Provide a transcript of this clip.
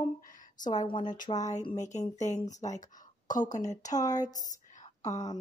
So I want to try making things like coconut tarts,